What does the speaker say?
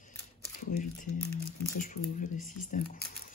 Pour éviter, comme ça je pourrais ouvrir les 6 d'un coup.